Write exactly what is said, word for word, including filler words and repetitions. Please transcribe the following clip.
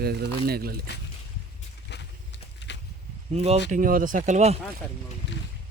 ನೇಗ್ಲಲ್ಲಿ ಹಿಂಗೆ ಹೋಗ್ಬಿಟ್ಟು ಹಿಂಗೆ ಹೋದ ಸಾಕಲ್ವಾ? ಹಾಂ ಸರ್, ಹಿಂಗೆ ಹೋಗ್ಬಿಟ್ಟು.